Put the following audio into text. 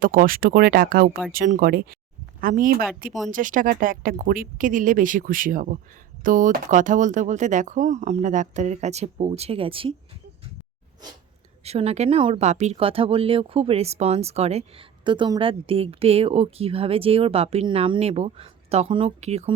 কষ্ট করে টাকা উপার্জন করে। আমি এই বাড়তি 50 টাকাটা একটা গরিবকে দিলে বেশি খুশি হব। তো কথা বলতে বলতে দেখো আমরা ডাক্তারের কাছে পৌঁছে গেছি। সোনাকে না ওর বাপির কথা বললেও খুব রেসপন্স করে। তো তোমরা দেখবে ও কীভাবে যেই ওর বাপির নাম নেব তখন ও কীরকম।